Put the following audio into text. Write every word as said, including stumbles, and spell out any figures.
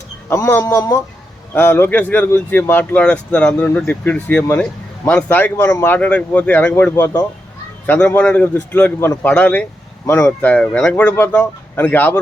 అమ్మ అమ్మ అమ్మ ఆ, లోకేష్ గారి గురించి మాట్లాడేస్తున్నారు అందరూ డిప్యూటీ సీఎం అని. మన స్థాయికి మనం మాట్లాడకపోతే వెనకబడిపోతాం. చంద్రబాబు నాయుడు గారి దృష్టిలోకి మనం పడాలి, మనం త- వెనకబడిపోతాం అని గాబరు.